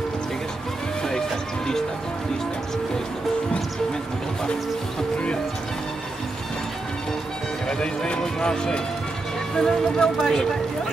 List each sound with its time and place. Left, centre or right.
7.6 s speech: left